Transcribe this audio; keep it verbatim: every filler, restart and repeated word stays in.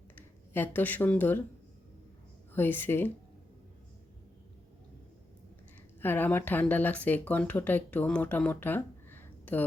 এত সুন্দর হয়েছে। আর আমার ঠান্ডা লাগছে, কণ্ঠটা একটু মোটা মোটা। তো।